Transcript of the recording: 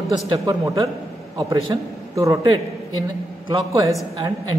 The stepper motor operation to rotate in clockwise and